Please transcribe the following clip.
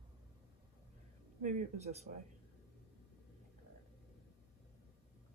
Maybe it was this way.